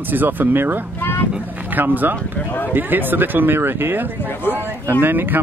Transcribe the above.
Bounces off a mirror, comes up, it hits a little mirror here, and then it comes.